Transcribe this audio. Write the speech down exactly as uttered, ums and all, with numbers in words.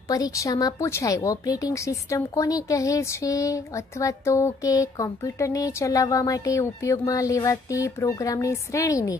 પરીક્ષામાં પૂછાય, operating system કોને કહે છે? અથવા તો કે કમ્પ્યુટરને ચલાવવા માટે ઉપયોગમાં લેવાતી પ્રોગ્રામની શ્રેણીને.